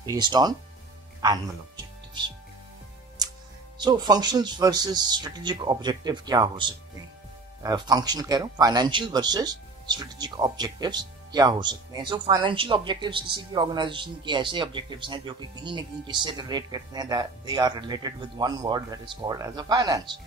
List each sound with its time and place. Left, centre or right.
0.0 s speech: centre
3.7 s speech: centre